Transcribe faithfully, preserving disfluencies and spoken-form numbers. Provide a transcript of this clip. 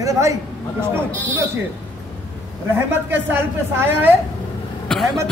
मेरे भाई विष्णु सुनो शेर, रहमत के सर पे साया है, रहमत।